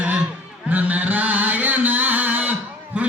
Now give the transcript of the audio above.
ನನ್ನ ರಾಯನ.